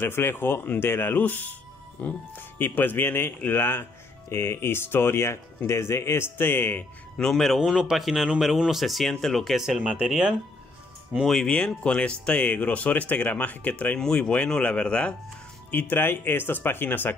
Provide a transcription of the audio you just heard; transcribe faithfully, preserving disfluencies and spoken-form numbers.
Reflejo de la luz. Y pues viene la eh, historia desde este número uno, página número uno, se siente lo que es el material. Muy bien, con este grosor, este gramaje que trae, muy bueno, la verdad. Y trae estas páginas acá.